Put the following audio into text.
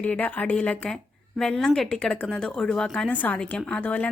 ചെടിയുടെ അടിയിലൊക്കെ വെള്ളം കെട്ടിക്കിടക്കുന്നത് ഒഴിവാക്കാനും സാധിക്കും. അതുപോലെ.